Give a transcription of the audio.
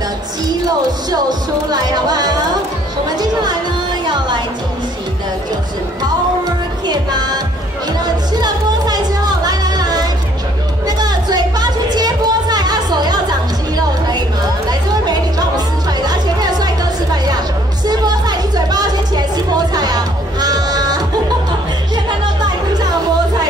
的肌肉秀出来，好不好？我们接下来呢要来进行的就是 Power Cam 啊！你呢吃了菠菜之后，来来来，那个嘴巴去接菠菜，啊手要长肌肉，可以吗？来，这位美女帮我们示范一下，啊前面的帅哥示范一下，吃菠菜，你嘴巴要先起来吃菠菜啊！啊，你有看到大荧幕上的菠菜。